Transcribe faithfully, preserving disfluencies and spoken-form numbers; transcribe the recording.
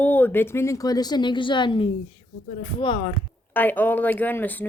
Oo, Batman'in kalesi ne güzelmiş. Fotoğrafı var. Ay, oğlu da görmesin.